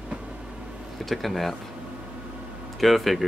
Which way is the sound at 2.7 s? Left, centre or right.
Centre.